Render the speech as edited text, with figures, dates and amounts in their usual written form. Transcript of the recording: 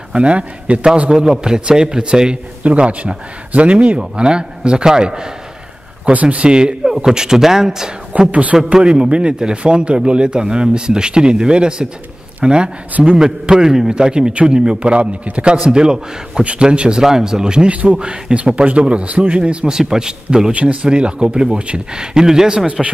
a ne, je ta zgodba precej, precej drugačna. Zanimivo, a ne? Zakaj? Ko sem si kot študent kupil svoj prvi mobilni telefon, to je bilo leta, ne vem, mislim, da 94, a ne, sem bil med prvimi takimi čudnimi uporabniki. Takrat sem delal kot študent še zraven v založništvu in smo pač dobro zaslužili in smo si pač določene stvari lahko privoščili. In ljudje so me spraševali,